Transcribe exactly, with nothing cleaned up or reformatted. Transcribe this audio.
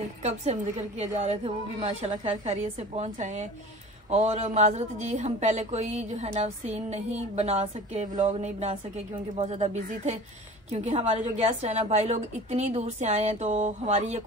कब से हम जिक्र किए जा रहे थे, वो भी माशाल्लाह खैर खैरियत से पहुंच आए हैं। और माजरत जी, हम पहले कोई जो है ना सीन नहीं बना सके, व्लॉग नहीं बना सके, क्योंकि बहुत ज़्यादा बिज़ी थे, क्योंकि हमारे जो गेस्ट हैं ना भाई लोग इतनी दूर से आए हैं, तो हमारी ये।